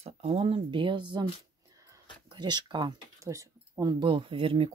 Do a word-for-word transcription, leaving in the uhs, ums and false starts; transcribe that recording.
Он без корешка. То есть он был в вермикулите.